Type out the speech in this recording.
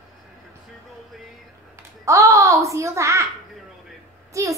Oh, see that? Do you